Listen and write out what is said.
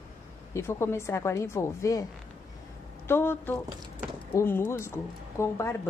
E vou começar agora a envolver todo o musgo com o barbante.